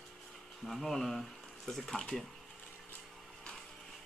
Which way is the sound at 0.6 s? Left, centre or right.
Centre.